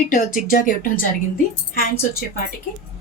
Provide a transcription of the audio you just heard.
Zigzag ఇవ్వటం జరిగింది. Hands వచ్చేపాటికి.